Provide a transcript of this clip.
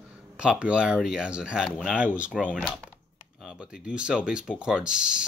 popularity as it had when I was growing up. But they do sell baseball cards.